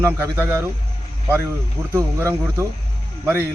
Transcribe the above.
కవిత గారు, వారి గుర్తు ఉంగరం గుర్తు. మరి.